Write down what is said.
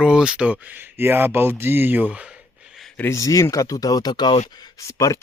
Просто я балдію. Резинка тут отака от.